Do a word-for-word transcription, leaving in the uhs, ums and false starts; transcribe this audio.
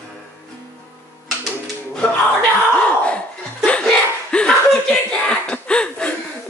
Oh no! Who did that?